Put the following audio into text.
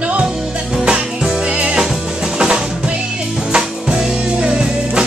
Know that life ain't fair.